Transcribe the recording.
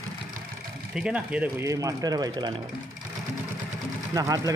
ठीक है ना। ये देखो ये मास्टर है भाई चलाने वाला ना, हाथ लगा।